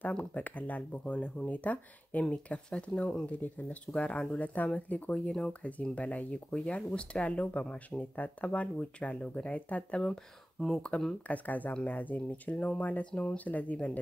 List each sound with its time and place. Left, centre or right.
0.1 s speech: left
11.2 s speech: left
13.1 s speech: centre